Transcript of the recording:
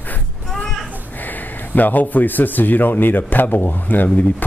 Now, hopefully, sisters, you don't need a pebble to be